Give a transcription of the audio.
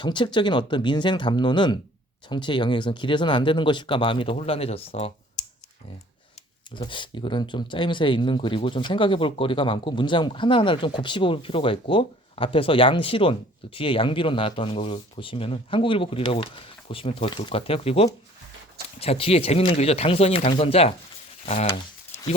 정책적인 어떤 민생 담론은 정치의 영역에서는 기대서는 안 되는 것일까 마음이 더 혼란해졌어. 예. 그래서 이 글은 좀 짜임새 있는 글이고 좀 생각해 볼 거리가 많고 문장 하나하나를 좀 곱씹어 볼 필요가 있고 앞에서 양시론, 뒤에 양비론 나왔던 걸 보시면은 한국일보 글이라고 보시면 더 좋을 것 같아요. 그리고 자, 뒤에 재밌는 글이죠. 당선인 당선자. 아, 이거.